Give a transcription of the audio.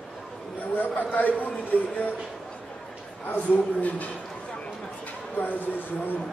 Na wee kpata ibe unu ji enye azụ ụmụ unu. Gwa eze unu.